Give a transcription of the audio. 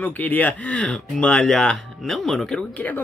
Eu queria malhar. Não, mano, eu queria ver.